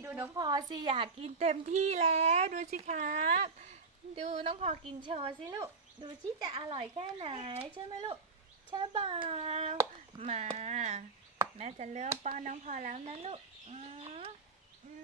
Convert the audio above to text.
ดูน้องพอสิอยากกินเต็มที่แล้วดูสิครับ ดูน้องพอกินโชว์สิลูก ดูที่จะอร่อยแค่ไหนใช่ไหมลูกใช่เปล่า มา แม่จะเริ่มป้อนน้องพอแล้วนะลูก